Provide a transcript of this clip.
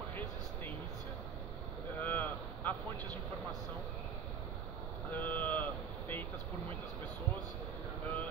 Resistência a fontes de informação feitas por muitas pessoas.